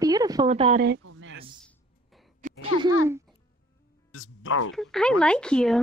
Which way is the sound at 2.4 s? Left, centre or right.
Right.